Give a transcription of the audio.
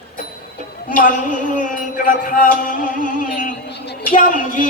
มันกระทำย่ำยี